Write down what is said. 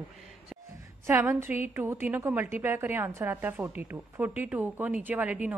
7 3 2 तीनों को मल्टीप्लाई करें, आंसर आता है 42। 42 को नीचे वाले।